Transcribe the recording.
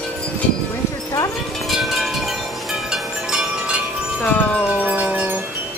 Winter Tavern? So.